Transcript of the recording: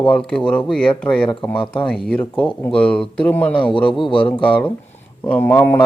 வாழ்க்கை உறவு ஏற்ற இறக்கமாக தான் இருக்கும். உங்கள் திருமண உறவு வருங்காலம் மாமனார்.